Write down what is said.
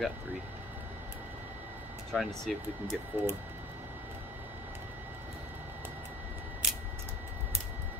Got three. Trying to see if we can get four.